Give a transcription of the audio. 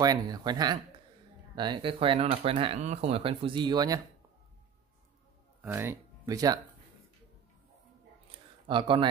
Khoen thì là khoen hãng. Đấy, cái khoen nó là khoen hãng, không phải khoen Fuji các bác nhé. Đấy, được chưa? Con này.